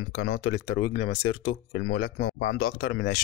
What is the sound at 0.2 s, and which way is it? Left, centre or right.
Speech, left.